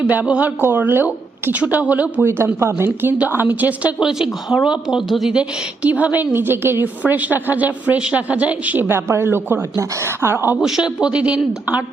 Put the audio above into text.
ব্যবহার করলেও কিছুটা হলেও পরিত্রাণ পাবেন। কিন্তু আমি চেষ্টা করেছি ঘরোয়া পদ্ধতিতে কিভাবে নিজেকে রিফ্রেশ রাখা যায়, ফ্রেশ রাখা যায় সে ব্যাপারে লক্ষ্য রাখা। আর অবশ্যই প্রতিদিন 8